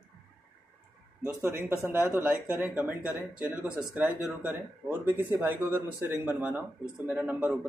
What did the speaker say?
दोस्तों रिंग पसंद आया तो लाइक करें, कमेंट करें, चैनल को सब्सक्राइब जरूर करें। और भी किसी भाई को अगर मुझसे रिंग बनवाना हो दोस्तों मेरा नंबर ऊपर।